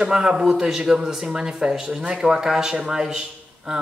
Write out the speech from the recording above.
Mahabhutas, digamos assim, manifestas, né? Que o Akasha é mais